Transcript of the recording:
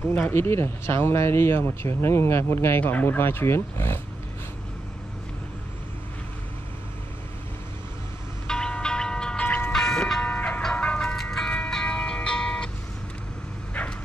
Cũng đang ít ít rồi. Sáng hôm nay đi một chuyến, một ngày khoảng một vài chuyến.